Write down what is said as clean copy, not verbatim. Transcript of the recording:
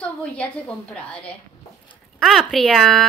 Vogliate comprare. Apria!